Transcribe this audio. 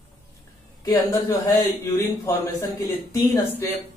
के अंदर जो है यूरिन फॉर्मेशन के लिए तीन स्टेप।